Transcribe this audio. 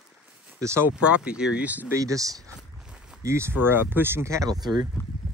This whole property here used to be just used for pushing cattle through.